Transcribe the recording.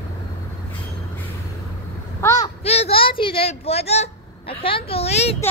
Ah, good luck today, brother. I can't believe that.